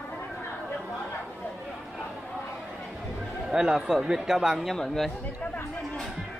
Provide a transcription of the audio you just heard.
Đây là phở Việt Cao Bằng nha mọi người.